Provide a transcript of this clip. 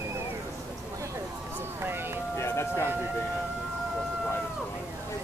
It's a plane. Yeah, that's got to be Venus. That's the brightest one.